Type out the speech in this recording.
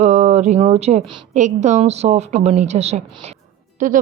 રીંગણું છે એકદમ સોફ્ટ બની જશે. તો.